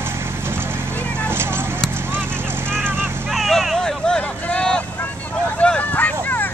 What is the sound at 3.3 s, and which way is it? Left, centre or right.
Vehicle, centre.